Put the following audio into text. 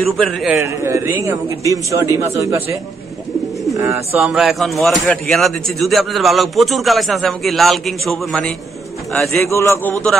রূপের রিং এবং ডিম সহ ডিম আছে ওই পাশে। সো আমরা এখন মোবারকের ঠিকানা দিচ্ছি। যদি আপনাদের ভালো লাগে, প্রচুর কালেকশন আছে, এমনকি লাল কিং সব মানে যেগুলো কবুতর।